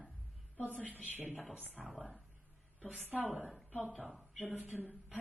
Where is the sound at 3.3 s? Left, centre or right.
Right.